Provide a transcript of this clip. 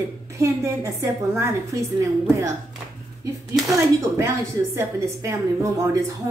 Independent and self-reliant, increasing in wealth. You feel like you can balance yourself in this family room or this home.